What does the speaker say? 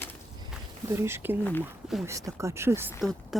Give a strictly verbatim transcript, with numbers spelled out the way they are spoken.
Доріжки нема. Ось така чистота.